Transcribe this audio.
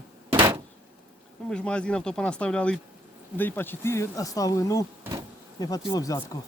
Ну, ми ж магазинів то понаставляли, де й по 4 оставили, ну, не хватило взятку.